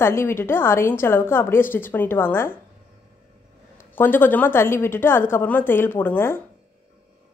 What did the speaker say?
தள்ளி விட்டுட்டு அரை இன்ச் அளவுக்கு அப்படியே ஸ்டிச் பண்ணிட்டு வாங்க. கொஞ்சம் கொஞ்சமாக தள்ளி விட்டுட்டு அதுக்கப்புறமா தையல் போடுங்க.